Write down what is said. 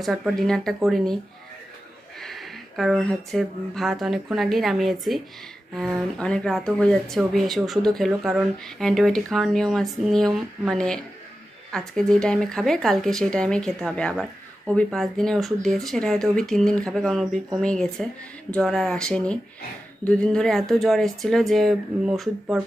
চটপট ডিনারটা করিনি, কারণ হচ্ছে ভাত অনেকক্ষণ আগেই নামিয়েছি, অনেক রাতও হয়ে যাচ্ছে। অভি এসে ওষুধও খেলো, কারণ অ্যান্টিবায়োটিক খাওয়ার নিয়ম মানে আজকে যেই টাইমে খাবে কালকে সেই টাইমেই খেতে হবে। আবার অভি 5 দিনের ওষুধ দিয়েছে, সেটা হয়তো অভি 3 দিন খাবে, কারণ অভি কমেই গেছে, জ্বর আর আসেনি। দুদিন ধরে এত জ্বর এসেছিলো যে ওষুধ পর।